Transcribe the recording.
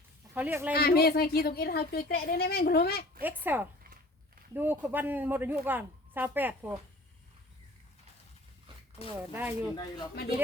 เขาเรียกอะไร อ่ะเมย์สังคีตรงอีเราช่วยแกะได้ไหมแม่คุณรู้ไหม เอ็กซ์ดูวันหมดอายุก่อน28พอเออได้อยู่ มาดู